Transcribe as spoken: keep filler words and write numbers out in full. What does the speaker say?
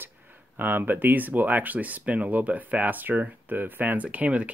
Um, but these will actually spin a little bit faster. The fans that came with the